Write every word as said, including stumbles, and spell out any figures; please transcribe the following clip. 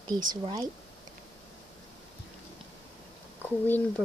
This, right? Queen.